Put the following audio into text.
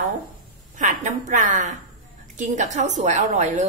ผัดน้ำปลา กินกับข้าวสวยอร่อยเลย